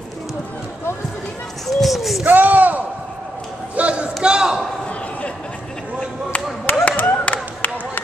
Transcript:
Go! Judges, go!